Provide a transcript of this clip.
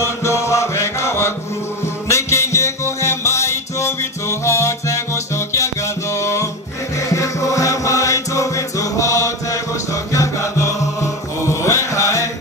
Ũndũ wa wega waku. Nĩkĩ ngĩkũhe maitũ witũ hote gũcokia ngatho? Nĩkĩ ngĩkũhe maitũ witũ hote gũcokia ngatho? Oe hae.